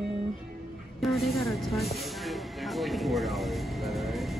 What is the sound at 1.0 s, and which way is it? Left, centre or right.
Speech, centre.